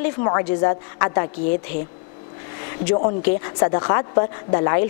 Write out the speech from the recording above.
मुआजिज़ात अता किए थे, जो उनके सदक़ात पर दलाइल।